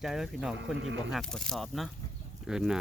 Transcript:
ใจไว้พี่น้อง คนที่บ่ฮักบ่ชอบเนาะ เออนะ